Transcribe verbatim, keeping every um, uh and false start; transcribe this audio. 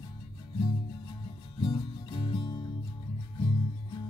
(no speech)